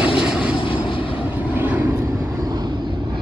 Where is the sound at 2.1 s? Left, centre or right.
Right.